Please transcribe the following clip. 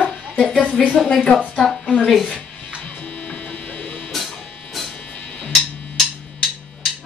That just recently got stuck on the reef.